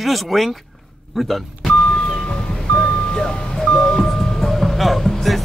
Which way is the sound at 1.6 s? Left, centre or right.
Centre.